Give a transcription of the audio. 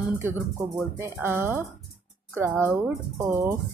उनके ग्रुप को बोलते हैं a crowd of.